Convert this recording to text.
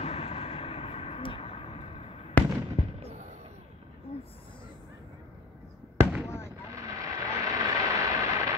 Come here. Oof. Whoa, that was.